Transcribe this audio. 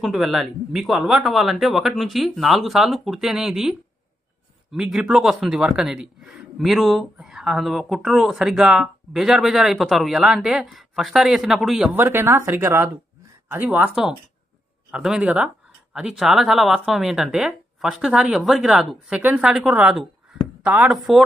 వెళ్ళాలి. మీకు అలవాటు అవ్వాలంటే 1 నుంచి 4 సార్లు కుడితేనే ఇది మీ గ్రిప్లోకి వస్తుంది వర్క్ అనేది. మీరు కుట్టరు సరిగ్గా, బేజారు బేజారు అయిపోతారు. ఎలా అంటే ఫస్ట్ సారి వేసినప్పుడు ఎవరికైనా సరిగ్గా రాదు, అది వాస్తవం. అర్థమైంది కదా? అది చాలా చాలా వాస్తవం. ఏంటంటే ఫస్ట్ సారి ఎవ్వరికి రాదు, సెకండ్ సారి కూడా రాదు, థర్డ్ ఫోర్త్.